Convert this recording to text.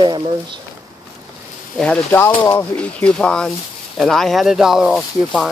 Dammers. They had a dollar off coupon, and I had a dollar off coupon.